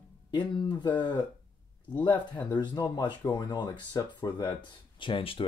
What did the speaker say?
In the left hand, there's not much going on except for that change to